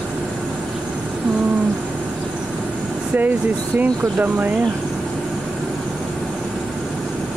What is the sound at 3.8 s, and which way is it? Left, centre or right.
Speech, right.